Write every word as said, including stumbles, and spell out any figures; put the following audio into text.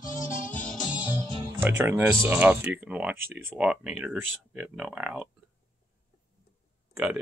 If I turn this off, you can watch these watt meters. We have no out. Got